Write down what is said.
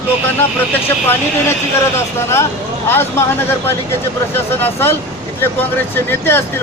लोकांना प्रत्यक्ष पाणी देण्याची गरज असताना आज महानगरपालिकेचे प्रशासन असेल, इथले काँग्रेसचे नेते असतील.